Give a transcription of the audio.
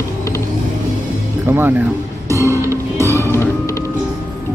Come on now. Come on.